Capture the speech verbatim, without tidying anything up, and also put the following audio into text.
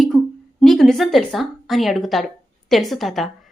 నీకు నీకు నిజం తెలుసా అని అడుగుతాడు. తెలుసు తాత.